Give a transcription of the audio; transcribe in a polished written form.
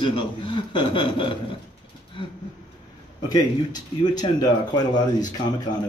Okay, you attend quite a lot of these Comic-Con.